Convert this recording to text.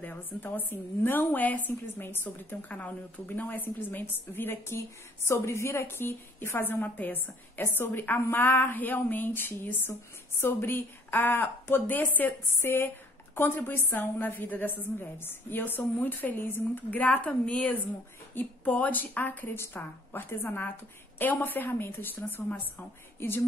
Delas. Então, assim, não é simplesmente sobre ter um canal no YouTube, não é simplesmente vir aqui, sobre vir aqui e fazer uma peça. É sobre amar realmente isso, sobre poder ser contribuição na vida dessas mulheres. E eu sou muito feliz e muito grata mesmo. E pode acreditar, o artesanato é uma ferramenta de transformação e de